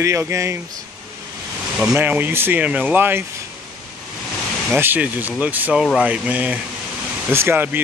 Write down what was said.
Video games. But man, when you see him in life, that shit just looks so right, man. This gotta be.